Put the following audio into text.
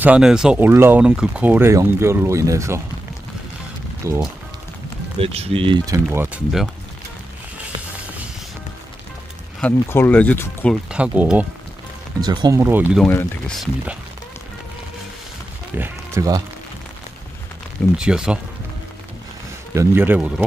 부산에서 올라오는 그 콜의 연결로 인해서 또 매출이 된 것 같은데요. 한 콜 내지 두 콜 타고 이제 홈으로 이동하면 되겠습니다. 예, 제가 움직여서 연결해 보도록.